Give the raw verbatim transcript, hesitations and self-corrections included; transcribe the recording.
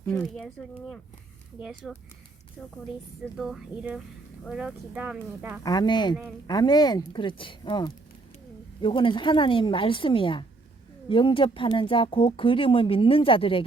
주 음. 예수님 예수 그리스도 이름으로 기도합니다. 아멘. 아멘. 아멘. 그렇지. 어. 요거는 하나님 말씀이야. 영접하는 자, 곧 그 이름을 믿는 자들에게.